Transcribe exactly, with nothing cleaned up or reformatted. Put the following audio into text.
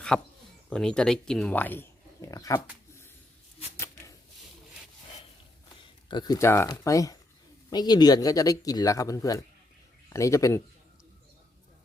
ครับ ตัวนี้จะได้กินไวนะครับ ก็คือจะไม่ ไม่กี่เดือนก็จะได้กินแล้วครับเพื่อนๆ อันนี้จะเป็น